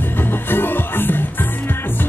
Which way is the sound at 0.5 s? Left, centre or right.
Left.